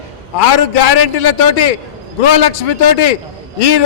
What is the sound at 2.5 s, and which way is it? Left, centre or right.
Speech, left.